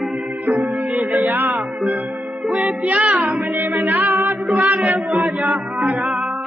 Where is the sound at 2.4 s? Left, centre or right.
Centre.